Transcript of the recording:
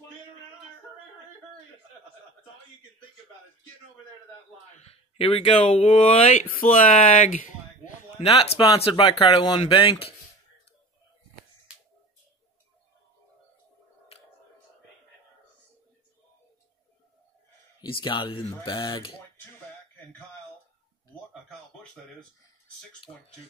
Get around there, hurry, hurry, hurry. That's all you can think about is getting over there to that line. Here we go, white flag. Not sponsored by Credit One Bank. He's got it in the bag. 6.2 back, and Kyle Busch, that is, 6.2.